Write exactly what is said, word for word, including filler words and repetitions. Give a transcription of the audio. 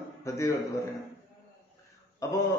പ്രത്യേകം എടുത്ത് പറയണം. അപ്പോൾ.